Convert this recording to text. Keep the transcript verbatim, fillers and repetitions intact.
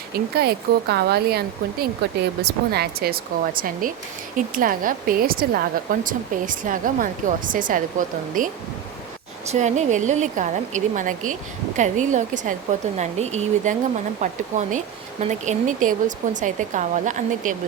ఇంకా ఎక్కువ కావాలి అనుకుంటే ఇంకో table spoon add చేసుకోవచ్చండి. ఇట్లాగా పేస్ట్ లాగా, కొంచెం పేస్ట్ లాగా మనకి వస్తే సరిపోతుంది. చూడండి, వెల్లుల్లి కారం ఇది మనకి కర్రీలోకి సరిపోతుందండి. ఈ విధంగా మనం పట్టుకొని మనకి ఎన్ని టేబుల్ స్పూన్స్ అయితే కావాలో అన్ని టేబుల్.